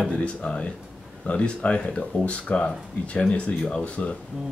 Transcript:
To this eye. Now this eye had the old scar，以前也是有 ulcer。